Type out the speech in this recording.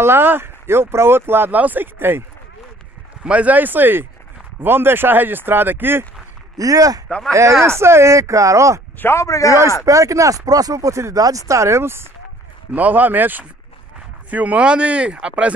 Lá, eu para outro lado lá, eu sei que tem. Mas é isso aí. Vamos deixar registrado aqui. E é isso aí, cara, ó. Tchau, obrigado. E eu espero que nas próximas oportunidades estaremos novamente filmando e apresentando.